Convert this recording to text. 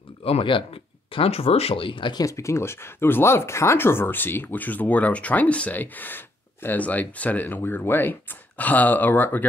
Oh my God, controversially, I can't speak English. There was a lot of controversy, which was the word I was trying to say, as I said it in a weird way,